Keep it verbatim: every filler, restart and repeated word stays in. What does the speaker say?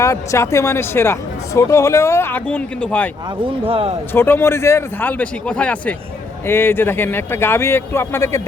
যাতে মানে সেরা, ছোট হলেও আগুন কিন্তু ভাই, আগুন ভাই। ছোট মরিচের ঝাল বেশি, কথায় আছে। এই যে দেখেন একটা গাভী, একটু আপনাদেরকে।